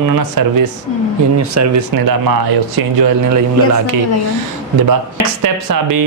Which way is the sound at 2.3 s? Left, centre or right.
Right.